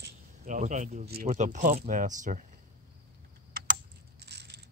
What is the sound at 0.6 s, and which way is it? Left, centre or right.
Speech, right.